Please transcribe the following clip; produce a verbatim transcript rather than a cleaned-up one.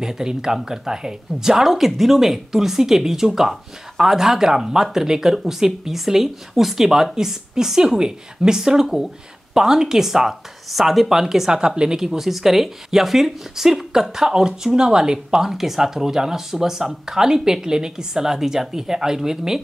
बेहतरीन काम करता है। जाड़ों के दिनों में तुलसी के बीजों का आधा ग्राम मात्र लेकर उसे पीस लें। उसके बाद इस पीसे हुए मिश्रण को पान के साथ, सादे पान के साथ आप लेने की कोशिश करें या फिर सिर्फ कत्था और चूना वाले पान के साथ रोजाना सुबह शाम खाली पेट लेने की सलाह दी जाती है आयुर्वेद में।